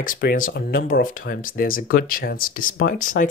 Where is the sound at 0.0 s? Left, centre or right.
Left.